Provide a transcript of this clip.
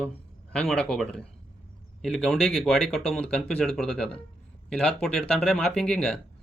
ಹಂಗೆ ಮಾಡಕ್ಕೆ ಹೋಗ್ಬೇಡ್ರಿ. ಇಲ್ಲಿ ಗೌಂಡಿಗೆ ಗಾಡಿ ಕಟ್ಟೋ ಮುಂದೆ ಕನ್ಫ್ಯೂಸ್ ಹಿಡಿದು ಬರ್ತೈತೆ ಅದು. ಇಲ್ಲಿ 10 ಫುಟ್ ಇಡ್ತಾನ್ರೆ ಮಾಪ್ ಹಿಂಗೆ ಹಿಂಗೆ.